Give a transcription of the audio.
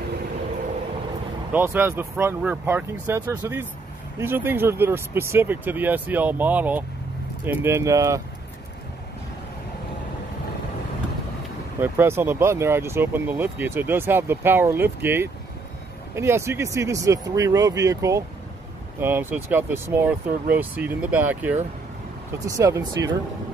It also has the front and rear parking sensor. So these are things that are specific to the SEL model. And then when I press on the button there, I just open the lift gate. So it does have the power lift gate. And yes, you can see this is a three-row vehicle. So it's got the smaller third row seat in the back here. So it's a seven-seater.